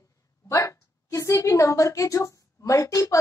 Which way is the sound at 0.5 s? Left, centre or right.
Left.